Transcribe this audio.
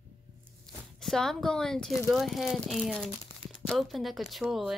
So I'm going to go ahead and open the controller.